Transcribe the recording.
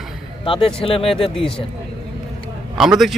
তাদের ছেলে মেয়েদের দিয়েছেন। আমরা দেখছি।